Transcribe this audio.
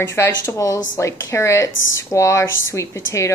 Vegetables like carrots, squash, sweet potato.